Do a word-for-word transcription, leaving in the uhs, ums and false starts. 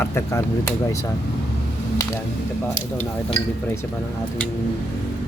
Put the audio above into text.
Carter carburetor guys ha. Yan, ito pa, ito nakita ng diferensya pa ng ating.